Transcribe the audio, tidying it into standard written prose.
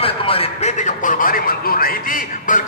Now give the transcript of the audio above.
तुम्हारे बेटे की कुर्बानी मंजूर नहीं थी, बल्कि।